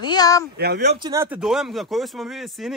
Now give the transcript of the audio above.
Liam! Jel vi uopće nemate dojam na kojoj smo mi visini?